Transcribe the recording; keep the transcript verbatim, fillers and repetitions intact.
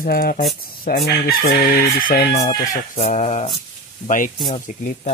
Sa kahit saan yung gusto i-design mga katusok, sa bike nyo, bisikleta.